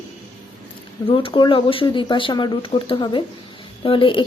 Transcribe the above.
Root করলে অবশ্যই দুই পাশে আমার রুট করতে হবে। তাহলে।